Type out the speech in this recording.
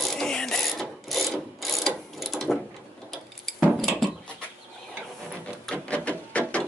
And